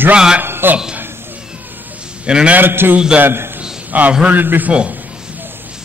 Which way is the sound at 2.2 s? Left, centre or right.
Right.